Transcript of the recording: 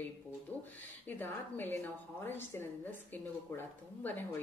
ಹೇಳ್ಬೋದು. ಇದಾದ್ಮೇಲೆ ನಾವು ಆರೆಂಜ್ ತಿನ್ನೋದ್ರಿಂದ ಸ್ಕಿನ್ಗೂ ಕೂಡ ತುಂಬಾನೇ ಒಳ್ಳೆ.